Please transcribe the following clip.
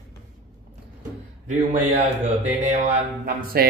Realme GT Neo 5C.